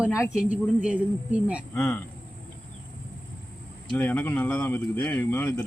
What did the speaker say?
ஒரு நாள் செஞ்சு கொடுன்னு கேட்குது முக்கியமே. இல்லை, எனக்கும் நல்லா தான் இருக்குது. இதுக்கு மேலே இந்த.